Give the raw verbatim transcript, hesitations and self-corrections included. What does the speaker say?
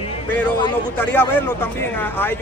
Pero nos gustaría verlo también a, a ellos.